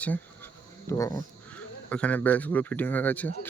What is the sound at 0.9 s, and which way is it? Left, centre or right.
Speech, centre.